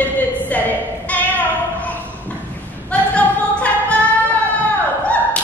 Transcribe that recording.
Shift it, set it. Ow. Let's go full tempo!